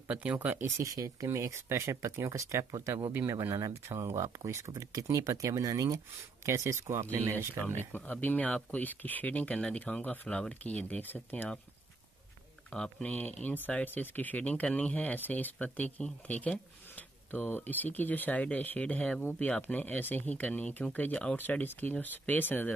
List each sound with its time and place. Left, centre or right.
0.1 s speech: centre
0.7 s speech: right
3.5 s speech: right
3.9 s speech: right
7.9 s speech: left
12.7 s speech: centre
21.4 s speech: left